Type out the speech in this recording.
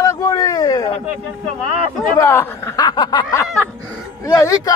Guri! Seu Márcio, né? E aí, cara?